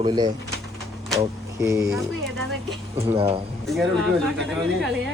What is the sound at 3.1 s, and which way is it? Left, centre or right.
Speech, centre.